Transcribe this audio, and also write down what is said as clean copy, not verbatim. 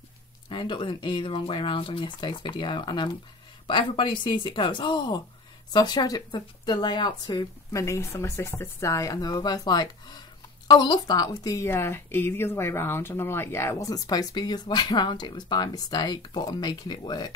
I end up with an E the wrong way around on yesterday's video, and but everybody who sees it goes, oh. So I showed it the layout to my niece and my sister today, and they were both like, oh, I love that with the E the other way around. And I'm like, yeah, it wasn't supposed to be the other way around. It was by mistake, but I'm making it work.